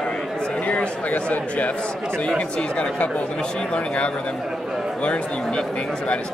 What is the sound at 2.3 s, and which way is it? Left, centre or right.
Speech, left.